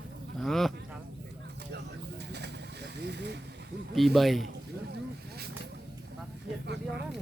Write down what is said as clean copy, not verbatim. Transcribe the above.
อ๋อ ปีใบ